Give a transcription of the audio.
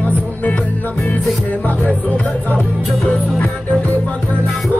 Nouvelle, la musique est ma raison d'être. Je me souviens de l'époque la.